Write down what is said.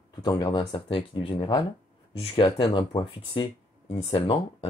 tout en gardant un certain équilibre général, jusqu'à atteindre un point fixé initialement.